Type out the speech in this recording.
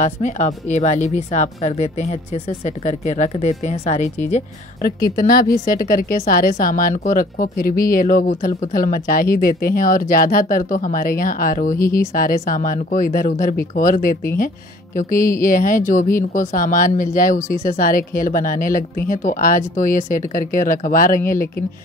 पास में। अब ये वाली भी साफ़ कर देते हैं, अच्छे से सेट करके रख देते हैं सारी चीज़ें। और कितना भी सेट करके सारे सामान को रखो फिर भी ये लोग उथल पुथल मचा ही देते हैं। और ज़्यादातर तो हमारे यहाँ आरोही ही सारे सामान को इधर उधर बिखोर देती हैं, क्योंकि ये हैं जो भी इनको सामान मिल जाए उसी से सारे खेल बनाने लगती हैं। तो आज तो ये सेट करके रखवा रही हैं, लेकिन।